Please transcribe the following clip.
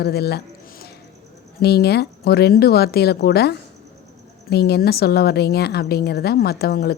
இல்லை. நீங்கள் ஒரு ரெண்டு வார்த்தையில் கூட நீங்கள் என்ன சொல்ல வர்றீங்க அப்படிங்கிறத மற்றவங்களுக்கு.